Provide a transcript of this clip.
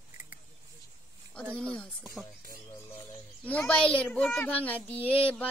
অতখানি হয়েছে। মোবাইলের বোট ভাঙা দিয়ে।